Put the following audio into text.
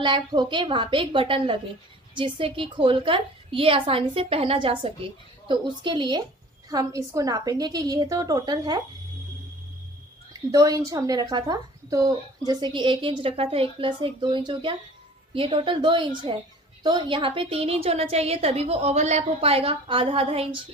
Lap होके वहाँ पे एक बटन लगे जिससे कि खोलकर ये आसानी से पहना जा सके। तो उसके लिए हम इसको नापेंगे कि ये तो टोटल है 2 इंच हमने रखा था, तो जैसे कि 1 इंच रखा था, 1 प्लस 1 2 इंच हो गया, ये टोटल 2 इंच है। तो यहाँ पे 3 इंच होना चाहिए तभी वो ओवरलैप हो पाएगा, आधा आधा इंच।